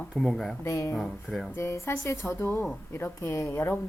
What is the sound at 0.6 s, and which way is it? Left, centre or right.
A woman's voice, left.